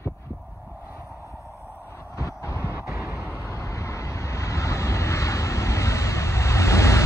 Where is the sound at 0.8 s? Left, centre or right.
Right.